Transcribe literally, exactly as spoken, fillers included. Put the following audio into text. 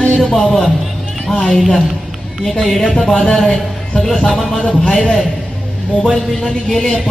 नाही रे बाबा. हा आईला, हे काय येड्याचा बाजार आहे. सगळं सामान माझं बाहेर आहे. मोबाईल मिळण्याने गेले.